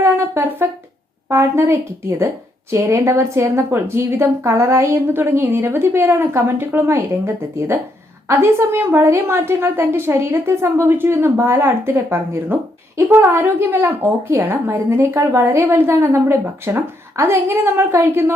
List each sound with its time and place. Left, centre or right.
0.0 s a woman's voice: right